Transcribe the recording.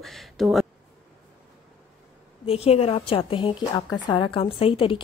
तो देखिए, अगर आप चाहते हैं कि आपका सारा काम सही तरीके